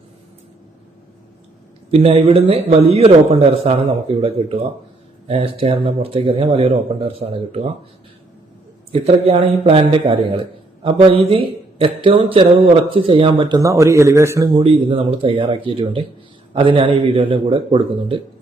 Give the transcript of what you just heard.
പിന്നെ ഇവിടുന്ന് വലിയൊരു ഓപ്പൺ ടെറസാണ് നമുക്ക് ഇവിടെ കിട്ടുക. സ്റ്റെയറിന് പുറത്തേക്ക് ഇറങ്ങിയാൽ വലിയൊരു ഓപ്പൺ ടെറസാണ് കിട്ടുക. ഇത്രയൊക്കെയാണ് ഈ പ്ലാനിന്റെ കാര്യങ്ങൾ. അപ്പോൾ ഇത് ഏറ്റവും ചെലവ് കുറച്ച് ചെയ്യാൻ പറ്റുന്ന ഒരു എലിവേഷനും കൂടി ഇതിന് നമ്മൾ തയ്യാറാക്കിയിട്ടുണ്ട്. അത് ഞാൻ ഈ വീഡിയോയുടെ കൂടെ കൊടുക്കുന്നുണ്ട്.